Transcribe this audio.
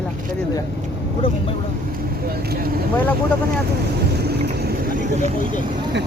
कधी तरी. कुठं मुंबई, कुठं? मुंबईला कुठं पण या तुम्ही. आणि.